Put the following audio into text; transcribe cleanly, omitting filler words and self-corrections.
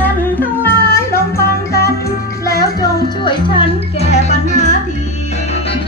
ท่านทั้งหลายลองฟังกัน แล้วจงช่วยฉันแก้ปัญหาที